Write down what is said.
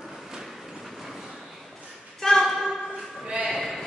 Tunnel. Good.